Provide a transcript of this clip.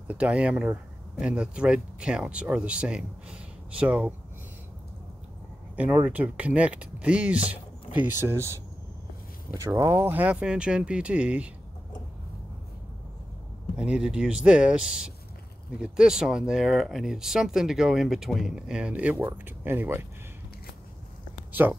The diameter and the thread counts are the same. So in order to connect these pieces, which are all half-inch NPT, I needed to use this to get this on there. I needed something to go in between, and it worked anyway. So